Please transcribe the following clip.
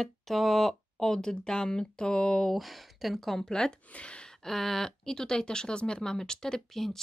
To oddam ten komplet. I tutaj też rozmiar mamy 4, 5,